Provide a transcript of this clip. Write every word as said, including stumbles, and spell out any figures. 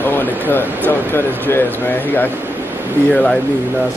Owen to cut. Tell him to cut his dreads, man. He got to be here like me, you know what I'm